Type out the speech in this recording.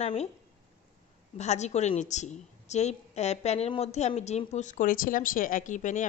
আমি ভাজি করে নিচ্ছি। যেই প্যানের মধ্যে আমি ডিম পোস্ট করেছিলাম সে একই প্যানে।